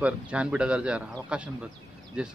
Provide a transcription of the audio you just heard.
पर जान भी डगर जायेर अवकाशम रच। जे।